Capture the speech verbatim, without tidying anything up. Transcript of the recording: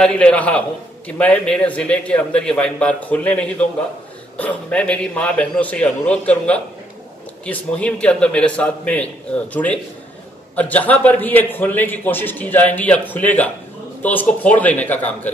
ले रहा हूं कि मैं मेरे जिले के अंदर ये वाइन बार खोलने नहीं दूंगा। मैं मेरी माँ बहनों से ये अनुरोध करूंगा कि इस मुहिम के अंदर मेरे साथ में जुड़े और जहां पर भी ये खोलने की कोशिश की जाएंगी या खुलेगा तो उसको फोड़ देने का काम करें।